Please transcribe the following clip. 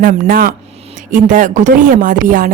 இந்த குதிரைய மாதிரியான.